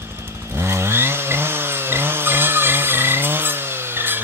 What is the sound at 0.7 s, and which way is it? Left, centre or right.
Chainsaw, right.